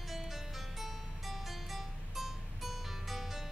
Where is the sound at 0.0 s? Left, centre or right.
Centre.